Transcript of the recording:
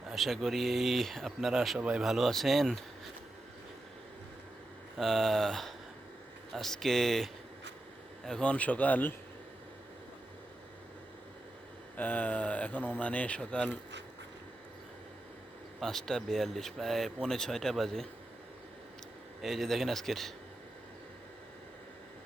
আশা করি আপনারা সবাই ভালো আছেন। আজকে এখন সকাল, এখন ওমানে সকাল 5টা 42, প্রায় 5:45 বাজে। এই যে দেখেন আজকের।